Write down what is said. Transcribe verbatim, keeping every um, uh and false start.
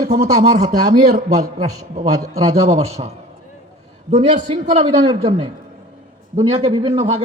ক্ষমতা আমার হাতে, আমি এর রাজা বা বাদশাহ। দুনিয়ার শৃঙ্খলা বিধানের জন্যে দুনিয়াকে বিভিন্ন ভাগে।